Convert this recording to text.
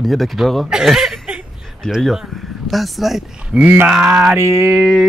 Niende kidogo. Ndio hiyo. That's right. Mari.